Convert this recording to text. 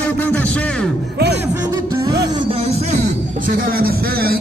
Banda Show, levando tudo, é isso aí. Chega lá na fé aí.